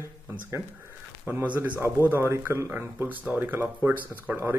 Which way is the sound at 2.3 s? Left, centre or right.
Right.